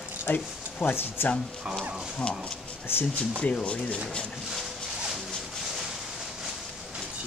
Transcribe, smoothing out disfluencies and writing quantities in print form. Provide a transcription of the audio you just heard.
爱画几张。好好好，先准备我彼个。